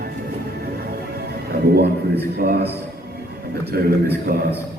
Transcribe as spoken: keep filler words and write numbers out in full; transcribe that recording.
Number one for this class, number two in this class.